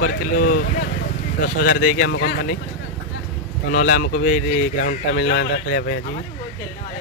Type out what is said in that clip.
କରିଥିଲୁ 10,000 ଦେଇକି ଆମ କମ୍ପାନୀ ତ, ନହେଲେ ଆମକୁ ବି ଏଇଠି ଗ୍ରାଉଣ୍ଡଟା ମିଳିନଥାନ୍ତା ଖେଳିବା ପାଇଁ ଆଜି।